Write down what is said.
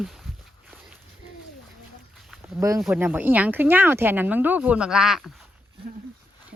เบิ่งพุ่นน่ะ บักอีหยังคือยาวแท้นั่น เบิ่งดูพุ่นบักละ